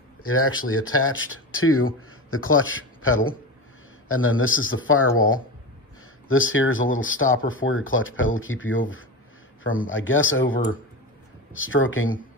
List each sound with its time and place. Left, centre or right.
0.2 s speech: left
9.8 s speech: left